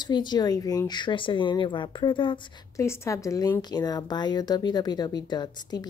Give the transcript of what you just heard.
Video, if you're interested in any of our products, please tap the link in our bio, www.db.